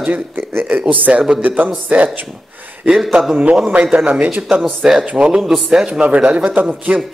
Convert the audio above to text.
O cérebro dele está no sétimo. Ele está no nono, mas internamente ele está no sétimo. O aluno do sétimo, na verdade, vai estar no quinto.